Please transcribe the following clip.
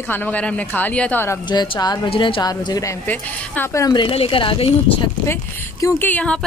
खाना वगैरह हमने खा लिया था और अब जो है 4 बज रहे हैं। 4 बजे के टाइम पे यहाँ पर अम्ब्रेला लेकर आ गई हूँ छत पे, क्योंकि यहाँ पर।